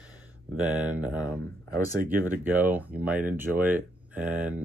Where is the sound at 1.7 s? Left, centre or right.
Right.